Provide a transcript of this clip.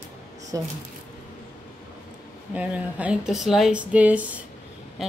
So, and I need to slice this.